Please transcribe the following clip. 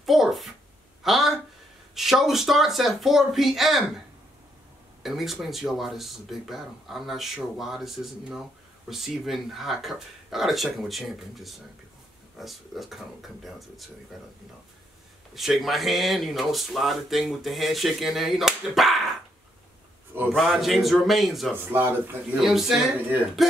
4th. Huh? Show starts at 4 p.m. And let me explain to y'all why this is a big battle. I'm not sure why this isn't, you know, receiving high coverage. I gotta check in with Champion. I'm just saying, people. That's kind of what come down to it, too. You gotta, you know, shake my hand, you know, slide the thing with the handshake in there, you know, bah! LeBron James remains of it. Slide the thing. You know what I'm saying? Yeah.